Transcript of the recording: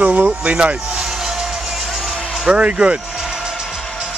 Absolutely nice. Very good.